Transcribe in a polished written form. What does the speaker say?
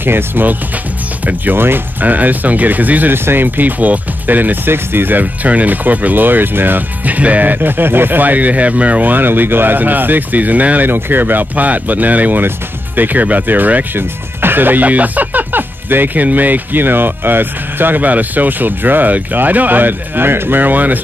Can't smoke a joint? I just don't get it, because these are the same people that in the 60s that have turned into corporate lawyers now that were fighting to have marijuana legalized in the 60s, and now they don't care about pot, but now they want to, they care about their erections. So they can make, you know, talk about a social drug. I know, but marijuana.